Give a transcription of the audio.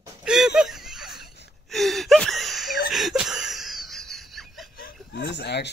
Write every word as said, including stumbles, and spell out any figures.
Is this actually?